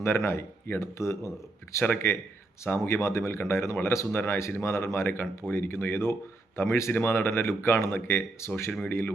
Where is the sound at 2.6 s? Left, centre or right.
Left.